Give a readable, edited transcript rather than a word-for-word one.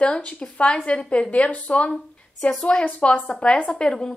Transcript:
Que faz ele perder o sono? Se a sua resposta para essa pergunta